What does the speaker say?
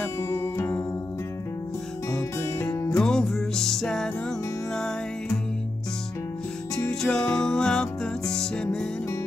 Up and over satellites to draw out the timid.